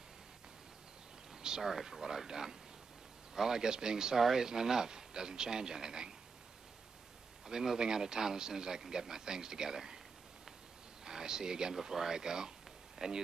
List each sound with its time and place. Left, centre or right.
1.4 s a man's voice: centre
7.4 s a man's voice: centre
11.1 s a man's voice: centre